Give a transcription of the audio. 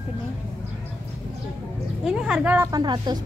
Ini harga 800.